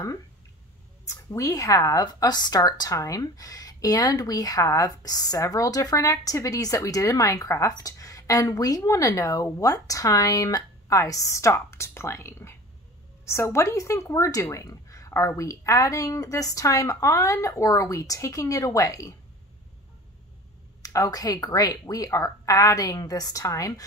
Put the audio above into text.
We have a start time and we have several different activities that we did in Minecraft, and we want to know what time I stopped playing. So what do you think we're doing? Are we adding this time on or are we taking it away? Okay, great. We are adding this time.